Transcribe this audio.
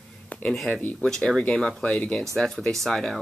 And heavy, which every game I played against, that's what they side out.